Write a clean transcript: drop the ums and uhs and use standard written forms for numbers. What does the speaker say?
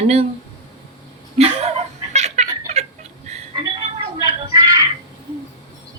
Aneng. Ano ka?